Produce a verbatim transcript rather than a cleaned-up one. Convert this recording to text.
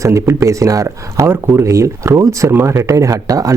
சந்திப்பில் பேசினார். அவர் கூறுகையில், ரோஹித் சர்மா ரிட்டையர்டு ஹர்ட்டா.